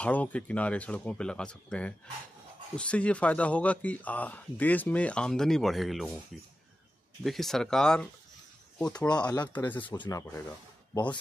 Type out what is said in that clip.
पहाड़ों के किनारे सड़कों पे लगा सकते हैं। उससे ये फ़ायदा होगा कि देश में आमदनी बढ़ेगी लोगों की। देखिए, सरकार को थोड़ा अलग तरह से सोचना पड़ेगा। बहुत।